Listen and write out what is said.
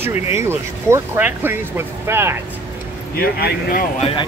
You in English, pork cracklings with fat. Yeah, I know.